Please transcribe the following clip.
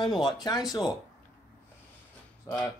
Homelite chainsaw. So.